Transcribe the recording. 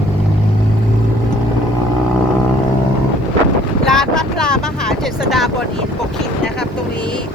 ลานพระพลามหาเจษฎาบดินทร์บคินทร์นะครับ ตรงนี้